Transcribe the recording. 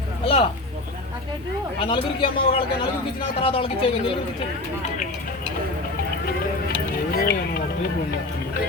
అలా ఆ నలుగురికి అమ్మ, వాళ్ళకి నలుగురికి ఇచ్చిన తర్వాత వాళ్ళకి ఇచ్చే, నలుగురికి ఇచ్చే.